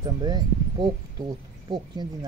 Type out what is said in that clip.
Também, pouco torto, pouquinho de nada.